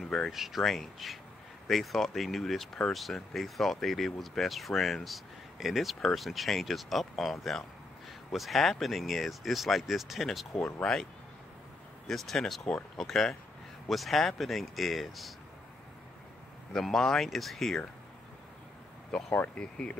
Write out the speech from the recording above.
Very strange. They thought they knew this person. They thought they was best friends, and this person changes up on them. What's happening is, it's like this tennis court, right? This tennis court, okay? What's happening is the mind is here. The heart is here.